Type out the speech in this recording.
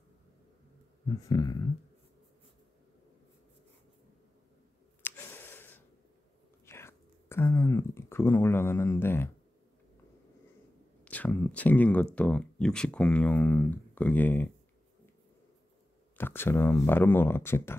약간은 그건 올라가는데 참 생긴 것도 육식공룡 그게 딱처럼 마름모 악세 딱.